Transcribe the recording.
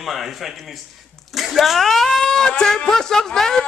Mine. He's trying to give me. Ah, 10 push-ups, baby.